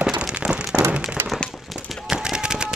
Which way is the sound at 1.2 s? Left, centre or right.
Right.